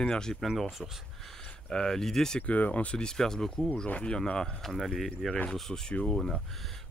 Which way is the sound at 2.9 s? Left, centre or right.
Centre.